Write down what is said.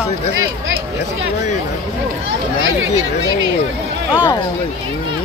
That's a parade now. Now you get it. It's over with. Oh.